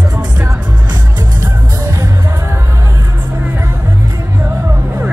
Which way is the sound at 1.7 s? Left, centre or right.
Right.